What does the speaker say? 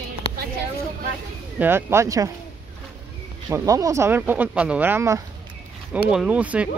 Ya, Pacha. Pues vamos a ver cómo el panorama, cómo luce.